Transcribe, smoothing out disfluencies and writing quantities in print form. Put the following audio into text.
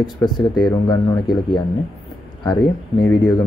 Express එක තේරුම් ගන්න ඕන කියලා කියන්නේ. හරි, මේ වීඩියෝ එක.